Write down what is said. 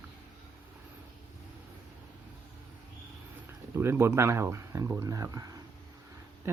ดูด้านบนบ้างนะครับผมด้านบนนะครับ